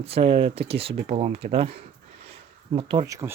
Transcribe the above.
Це такі собі поломки, да? Моторчиком.